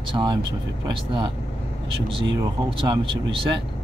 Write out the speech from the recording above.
Time, so if you press that, that should zero whole timer to reset.